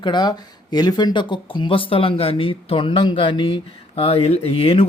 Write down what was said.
ఇక్కడ ఎలిఫెంట్ యొక్క కుంభస్థలం కానీ, తొండం కానీ, ఏనుగు.